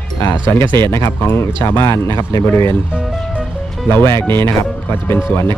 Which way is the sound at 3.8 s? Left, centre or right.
Left.